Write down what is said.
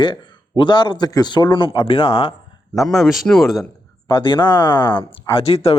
உதாரணத்துக்கு சொல்லணும் அப்படின்னா நம்ம விஷ்ணுவர்தன் பார்த்தீங்கன்னா அஜித்தை.